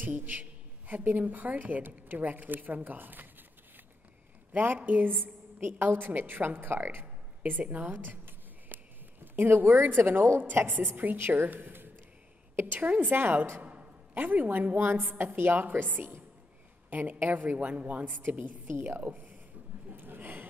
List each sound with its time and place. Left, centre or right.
0.0 s a woman's voice: right
4.5 s a woman's voice: right
7.6 s a sound: right
10.6 s a woman's voice: right
13.6 s a sound: right
14.1 s a woman's voice: right
16.9 s a woman's voice: right
19.0 s speech: right
19.9 s a sound: right